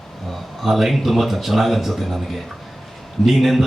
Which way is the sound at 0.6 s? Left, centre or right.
Centre.